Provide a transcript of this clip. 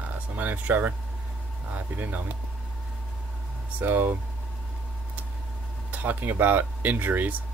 So my name's Trevor, if you didn't know me. So, talking about injuries.